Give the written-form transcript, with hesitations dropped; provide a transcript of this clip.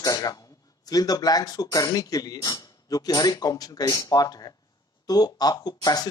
कर रहा हूँ। Fill in the blanks को करने के लिए, जो कि हर एक कॉम्पिटिशन का एक पार्ट है, तो आपको पैसेज।